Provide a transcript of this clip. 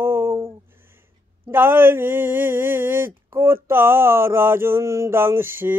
날 믿고 따라준 당신.